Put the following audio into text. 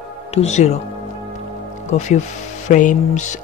to 0. Go a few frames